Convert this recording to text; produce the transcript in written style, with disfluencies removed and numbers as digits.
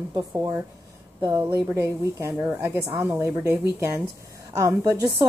Before the Labor Day weekend, or I guess on the Labor Day weekend. But just so